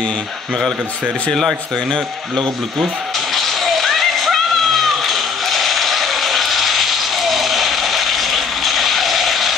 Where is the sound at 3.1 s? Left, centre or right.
Centre.